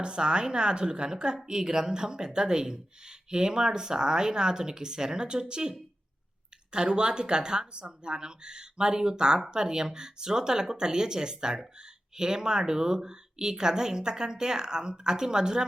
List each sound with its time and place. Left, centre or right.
0.0 s speech: right
6.7 s speech: right